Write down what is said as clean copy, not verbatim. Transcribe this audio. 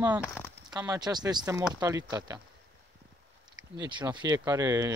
Cam aceasta este mortalitatea. Deci la fiecare